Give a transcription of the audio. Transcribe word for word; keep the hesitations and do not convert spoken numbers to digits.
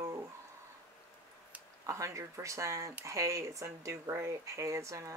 a hundred percent, hey, it's gonna do great, hey, it's gonna